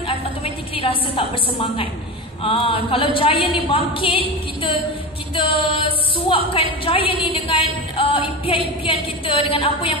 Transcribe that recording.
Automatically rasa tak bersemangat. Kalau giant ni bangkit, kita suapkan giant ni dengan impian-impian kita, dengan apa yang